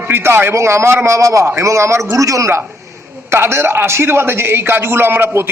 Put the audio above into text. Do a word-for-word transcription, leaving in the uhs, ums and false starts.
পিতা এবং আমার মা বাবা এবং আমার গুরুজনরা, তাদের আশীর্বাদে যে এই কাজগুলো আমরা প্রতি।